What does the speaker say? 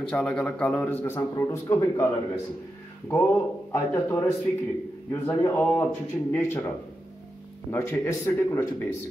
چھِ الگ الگ کلٲرٕز گژھان پروڈیوٗس، کٕہٕنۍ کلر گژھِ۔ گوٚو اَتٮ۪تھ توٚر اَسہِ فِکرِ، یُس زَن یہِ آب چھُ، یہِ چھُ نیچرل، نہ چھُ ایسِڈِک نہ چھُ بیسِک۔